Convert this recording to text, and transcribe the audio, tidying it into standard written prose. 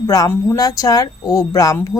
ব্রাহ্মণাচার ও ব্রাহ্মণ।